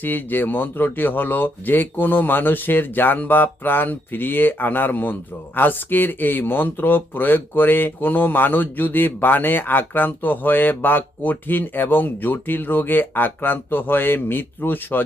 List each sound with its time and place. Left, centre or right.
0.0 s speech: left